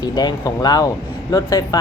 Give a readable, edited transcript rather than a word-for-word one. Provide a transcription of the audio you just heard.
สีแดงของเรา รถไฟฟ้า